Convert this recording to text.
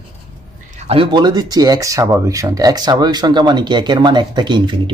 আমি বলে দিচ্ছি এক্স স্বাভাবিক সংখ্যা। এক্স স্বাভাবিক সংখ্যা মানে কি? একের মান এক থেকে ইনফিনিটি।